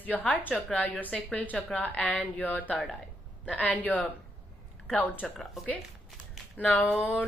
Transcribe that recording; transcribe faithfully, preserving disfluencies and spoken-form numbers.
Your heart chakra, your sacral chakra, and your third eye, and your crown chakra. Okay, now.